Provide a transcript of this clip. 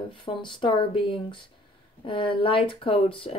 Van Star Beings, Light Codes.